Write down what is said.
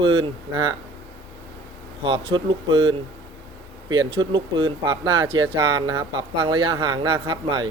ปืนนะฮะ ถอดชุดลูกปืน เปลี่ยนชุดลูกปืนปาดหน้าเจียจานนะฮะปรับตั้งระยะห่างหน้าคลัตช์ใหม่